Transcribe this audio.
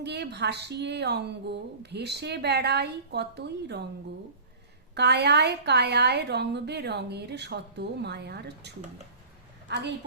ভাসিয়ে অঙ্গ, ভেসে বেড়াই কতই রঙ্গ, কায়ায় কায়ায় রং বেরঙের শত মায়ার ঠুলি। আগে।